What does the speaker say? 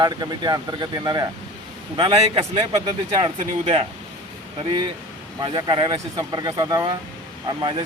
Committee अंतर्गत येणाऱ्या कुणालाही कसल्याही पद्धतीच्या अडचणी उद्या तरी माझ्या कार्यालयाशी संपर्क साधावा आणि माझ्या.